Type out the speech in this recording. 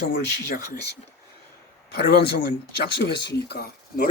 방송을 시작하겠습니다. 8회 방송은 짝수 횟수니까 노래.